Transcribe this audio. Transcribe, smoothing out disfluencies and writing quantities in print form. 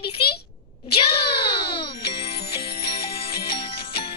Jom!